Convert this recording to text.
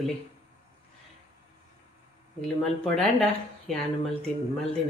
ಇಲ್ಲಿ ಮಲ್ಪೊಡಾಂಡ ಯಾನು ಮಲ್ದಿನ.